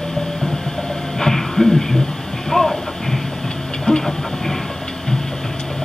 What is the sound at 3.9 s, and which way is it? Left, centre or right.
Train, left.